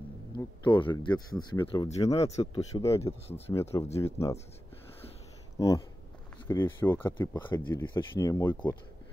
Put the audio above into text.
Ну, тоже где-то сантиметров 12, то сюда где-то сантиметров 19. О, скорее всего, коты походили, точнее, мой кот.